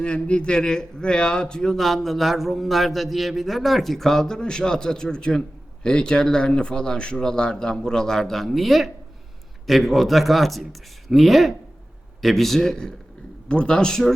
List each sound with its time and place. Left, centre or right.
0.0 s a man's voice: left